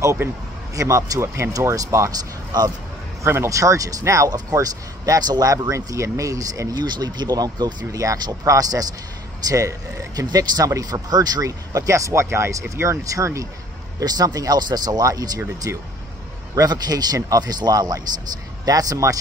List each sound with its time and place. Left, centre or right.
0.7 s speech: right
2.0 s speech: right
4.3 s speech: right
6.7 s speech: right
10.2 s speech: right
13.9 s speech: right